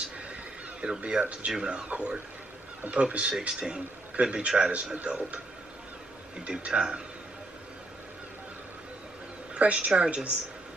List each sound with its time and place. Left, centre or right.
0.3 s a sound: right
1.6 s a man's voice: right
6.4 s speech: right
9.5 s speech: right